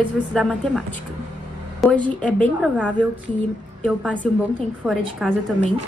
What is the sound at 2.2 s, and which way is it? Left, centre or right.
A woman's voice, centre.